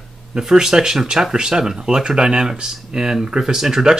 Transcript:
The first section of Chapter 7, Electrodynamics, in Griffith's Introduction